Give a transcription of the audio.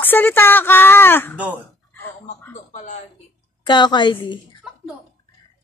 Salita ka! Do. Oo, McDo palagi. Ikaw, Kylie. McDo.